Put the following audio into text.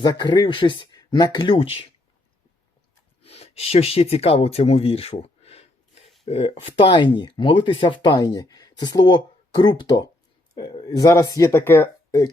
Закрившись на ключ. Що ще цікаво в цьому віршу? В тайні, молитися в тайні. Це слово крупто. Зараз є таке.